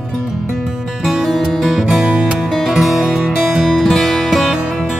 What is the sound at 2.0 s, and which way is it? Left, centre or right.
Music, centre.